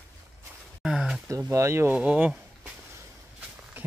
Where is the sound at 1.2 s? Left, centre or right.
Right.